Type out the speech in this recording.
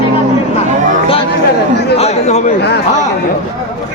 হবে।